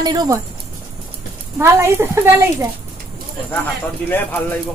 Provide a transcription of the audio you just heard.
নিদো মই। ভাল লাগিছে, বেয়া লাগিছে? পইচা হাতত দিলে ভাল লাগিব।